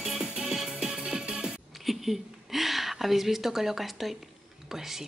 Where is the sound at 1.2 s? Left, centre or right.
Right.